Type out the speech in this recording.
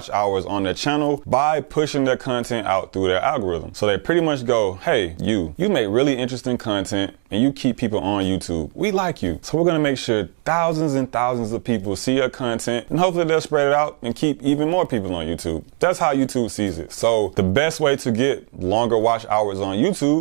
Hours on their channel by pushing their content out through their algorithm. So they pretty much go, hey, you make really interesting content and you keep people on YouTube. We like you. So we're gonna make sure thousands and thousands of people see your content, and hopefully they'll spread it out and keep even more people on YouTube. That's how YouTube sees it. So the best way to get longer watch hours on YouTube